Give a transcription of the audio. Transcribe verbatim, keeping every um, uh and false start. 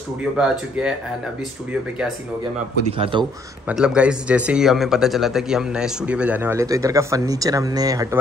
Studio पे आ चुके हैं एंड अभी स्टूडियो पे क्या सीन हो गया मैं आपको दिखाता हूँ। मतलब गाइस जैसे ही हमें पता चला था कि हम नए स्टूडियो पे जाने वाले, तो इधर का फर्नीचर हमने हटवा।